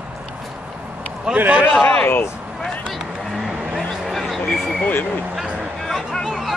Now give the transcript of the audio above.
Good. Goal. What a beautiful boy, isn't he?